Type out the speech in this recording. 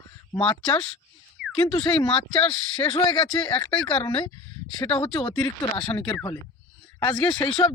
মাছ চাষ। কিন্তু সেই মাছ চাষ শেষ হয়ে গেছে একটাই কারণে, সেটা হচ্ছে অতিরিক্ত রাসায়নিকের ফলে। আজকে সেই সব।